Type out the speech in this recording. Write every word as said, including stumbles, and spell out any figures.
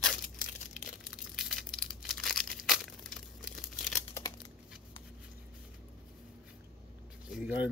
We got